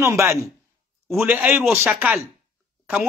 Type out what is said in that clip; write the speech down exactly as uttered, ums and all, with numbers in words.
Mbani ule airo shakal.